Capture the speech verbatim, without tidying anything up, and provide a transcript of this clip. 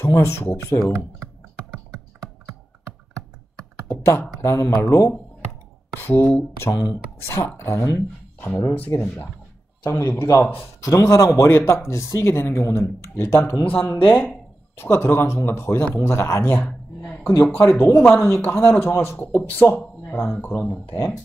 정할 수가 없어요. 없다 라는 말로 부정사라는 단어를 쓰게 됩니다. 자, 그럼 이제 우리가 부정사라고 머리에 딱 이제 쓰이게 되는 경우는 일단 동사인데 to가 들어간 순간 더 이상 동사가 아니야. 네. 근데 역할이 너무 많으니까 하나로 정할 수가 없어. 네. 라는 그런 형태.